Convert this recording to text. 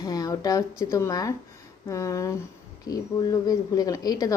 হ্যাঁ, ওটা হচ্ছে তোমার কী বললো, বেশ ভুলে গেলাম। এইটা।